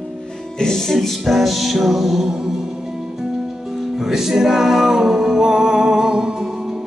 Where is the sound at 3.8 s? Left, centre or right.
Centre.